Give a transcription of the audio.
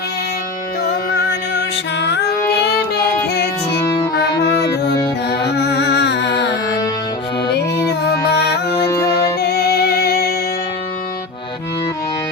তোমার সঙ্গে বেঁধেছি আমার প্রাণ সুরের বাঁধনে।